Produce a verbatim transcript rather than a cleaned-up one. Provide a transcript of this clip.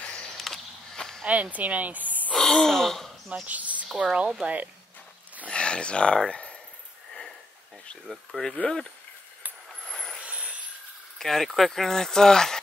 I didn't see any so much squirrel, but That is hard. Actually looked pretty good. Got it quicker than I thought.